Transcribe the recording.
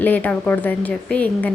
Late అవ్వకూడదని చెప్పి ఇంకా.